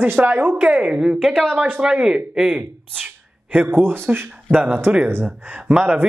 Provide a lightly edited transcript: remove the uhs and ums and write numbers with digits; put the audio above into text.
Extrai o quê? O que que ela vai extrair? Ei, recursos da natureza. Maravilha?